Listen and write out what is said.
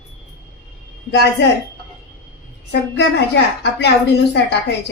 गाजर, सगळ्या भाज्या आपल्या आवडीनुसार टाकायच्या.